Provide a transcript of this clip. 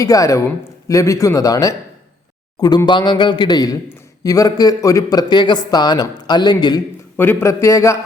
അംഗീകാരവും ലഭിക്കുന്നതാണ്. കുടുംബാംഗങ്ങൾക്കിടയിൽ ഇവർക്ക് ഒരു പ്രത്യേക സ്ഥാനം അല്ലെങ്കിൽ ഒരു പ്രത്യേക